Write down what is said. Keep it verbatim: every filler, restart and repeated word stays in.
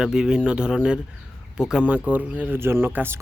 বিভিন্ন ধরনের পোকামাকড়ের জন্য কাজ।